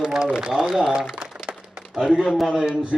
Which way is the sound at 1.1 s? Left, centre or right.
Right.